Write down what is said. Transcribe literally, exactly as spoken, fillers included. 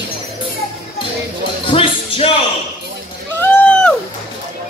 Chris Joe.